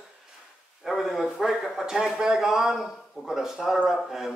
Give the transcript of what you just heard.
Everything looks great. Got my tank bag on. We're going to start her up and